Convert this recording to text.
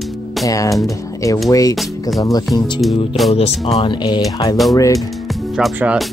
And a weight because I'm looking to throw this on a high-low rig, drop shot.